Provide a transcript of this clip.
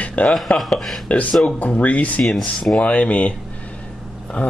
Oh, they're so greasy and slimy.